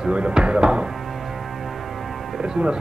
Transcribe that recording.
Si doy la primera mano. Es una.